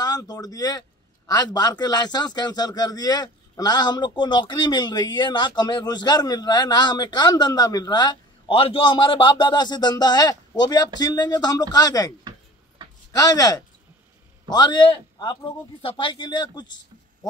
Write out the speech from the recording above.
तोड़ दिए, आज बाहर के लाइसेंस कैंसिल कर दिए। ना हम लोग को नौकरी मिल रही है, ना हमें रोजगार मिल रहा है, ना हमें काम धंधा मिल रहा है। और जो हमारे बाप दादा से धंधा है वो भी आप छीन लेंगे तो हम लोग कहाँ जाएंगे, कहाँ जाए? और ये आप लोगों की सफाई के लिए कुछ।